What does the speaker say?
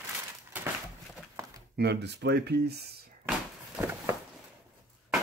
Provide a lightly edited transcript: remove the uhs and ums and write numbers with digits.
Another display piece.